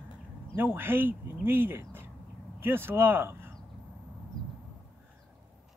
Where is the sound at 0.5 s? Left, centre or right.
Right.